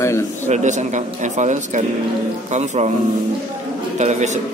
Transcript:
Prejudice and violence can come from television.